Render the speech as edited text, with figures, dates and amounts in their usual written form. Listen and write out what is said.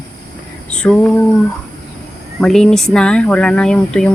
So, malinis na. Wala na yung tuyong.